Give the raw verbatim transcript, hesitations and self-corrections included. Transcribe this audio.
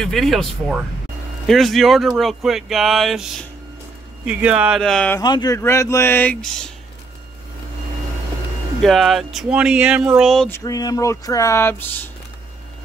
Videos for. Here's the order real quick, guys. You got a hundred red legs. You got twenty emeralds, green emerald crabs.